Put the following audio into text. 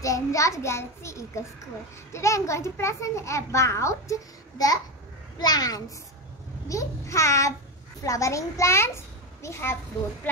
George Galaxy Eco School. Today I am going to present about the plants. We have flowering plants, we have fruit plants.